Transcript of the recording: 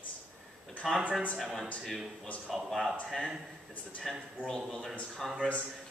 The conference I went to was called Wild 10. It's the 10th World Wilderness Congress.